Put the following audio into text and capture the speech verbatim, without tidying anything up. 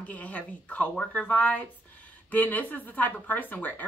Getting heavy coworker vibes. Then this is the type of person where